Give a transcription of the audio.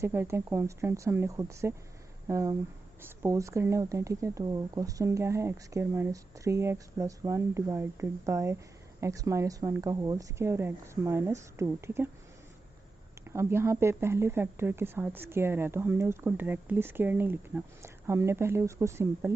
करते हैं, कॉन्स्टेंट्स हमने खुद से सपोज करने होते हैं, ठीक है। तो क्वेश्चन क्या है, x square minus 3x plus 1 divided by x minus 1 का होल स्क्वायर और x minus 2, ठीक है। अब यहाँ पे पहले फैक्टर के साथ स्क्वायर है तो हमने उसको डायरेक्टली स्क्वायर नहीं लिखना, हमने पहले उसको सिंपल।